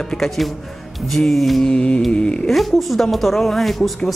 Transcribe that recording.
Aplicativo de recursos da Motorola, né? Recursos que você